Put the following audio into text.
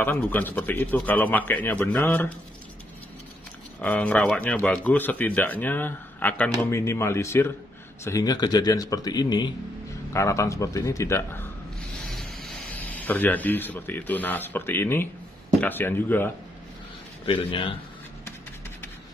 Bukan seperti itu. Kalau makainya benar, ngerawatnya bagus, setidaknya akan meminimalisir sehingga kejadian seperti ini, karatan seperti ini tidak terjadi seperti itu. Nah, seperti ini kasihan juga reelnya.